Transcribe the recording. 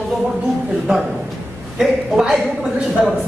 الموضوع برضو الضربة. Okay، هو عادي ممكن ما تبقاش الضربة بس.